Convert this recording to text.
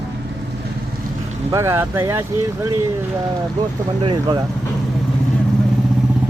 बघा आता या अशी सगळी दोस्त मंडळी आहेत बघा.